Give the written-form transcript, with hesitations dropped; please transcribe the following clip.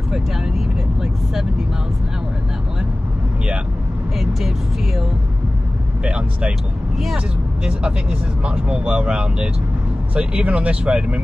Foot down, and even at like 70 miles an hour in that one, Yeah. it did feel a bit unstable. Yeah. I think this is much more well-rounded. So even on this road, I mean,